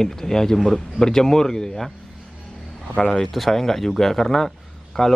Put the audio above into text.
Gitu ya, jemur, berjemur gitu ya. Kalau itu saya nggak juga, karena kalau